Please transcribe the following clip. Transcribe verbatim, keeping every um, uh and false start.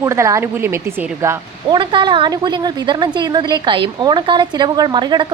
കൂടുതൽ ആനുകൂല്യം എത്തിച്ചേരുക. ഓണക്കാല ആനുകൂല്യങ്ങൾ വിതരണം ചെയ്യുന്നതിലേക്കായും ഓണക്കാല ചിലവുകൾ മറികടക്കുന്നതിലേക്കായും.